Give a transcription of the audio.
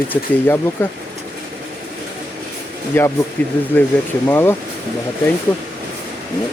30 яблука. Яблук підвезли вже чимало, багатенько. Ну,